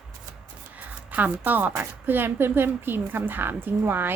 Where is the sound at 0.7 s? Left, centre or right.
Right.